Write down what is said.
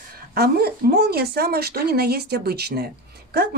А мы, молния самая что ни на есть обычная. Как